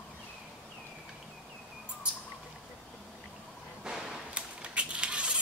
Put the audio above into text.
(no speech)